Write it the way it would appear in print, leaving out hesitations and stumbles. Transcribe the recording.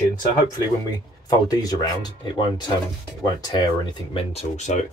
So hopefully when we fold these around, it won't tear or anything mental. So.